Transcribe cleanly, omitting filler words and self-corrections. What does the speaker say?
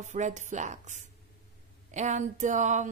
Red flags. And